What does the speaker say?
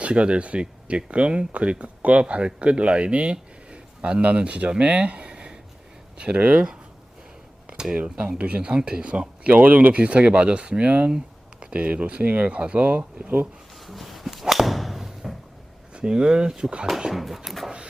될 수 있게끔 그립 끝과 발끝 라인이 만나는 지점에 채를 그대로 딱 두신 상태에서 어느 정도 비슷하게 맞았으면 그대로 스윙을 가서 그대로 스윙을 쭉 가주시는 거죠.